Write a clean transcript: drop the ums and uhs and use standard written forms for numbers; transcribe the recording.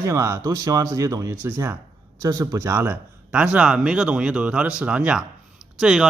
姓啊，都希望自己东西值钱，这是不假的。但是啊，每个东西都有它的市场价。这一个。